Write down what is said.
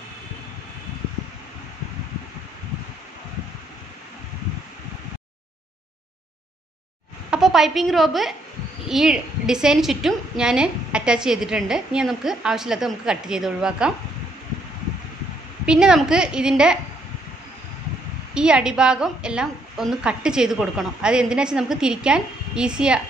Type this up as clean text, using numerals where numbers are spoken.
അപ്പോൾ piping Rob ഈ ഡിസൈന് ചുറ്റും ഞാൻ അറ്റാച്ച് ചെയ്തിട്ടുണ്ട്. ഇനി നമുക്ക് ആവശ്യമില്ലാത്ത നമുക്ക് കട്ട് ചെയ്ത് ഒഴിവാക്കാം. പിന്നെ നമുക്ക് ഇതിന്റെ ഈ അടിഭാഗം എല്ലാം ഒന്ന് കട്ട് ചെയ്ത് കൊടുക്കണം. അത് എന്തിനാ വെച്ചാൽ നമുക്ക് തിരിക്കാൻ ഈസി.